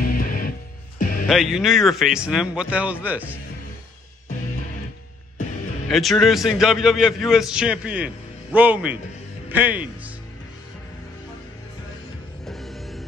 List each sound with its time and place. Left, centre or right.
0.0 s music: left
1.2 s a man's voice: centre
5.9 s a man's voice: centre
12.4 s music: centre